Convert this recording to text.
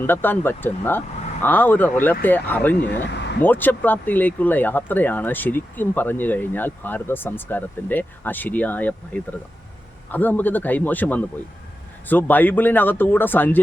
കണ്ടെത്താൻ പറ്റുന്ന ആ ഒരു റിലത്തെ അറിഞ്ഞ് മോക്ഷപ്രാപ്തിയിലേക്കുള്ള യാത്രയാണ് ശരിക്കും പറഞ്ഞു കഴിഞ്ഞാൽ ഭാരത സംസ്കാരത്തിന്റെ ആ ശരിയായ പൈതൃകം. അത് നമുക്കിത് കൈമോശം വന്നു പോയി. സോ ബൈബിളിനകത്തുകൂടെ.